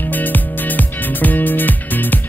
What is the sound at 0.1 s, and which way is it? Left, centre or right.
Music, left.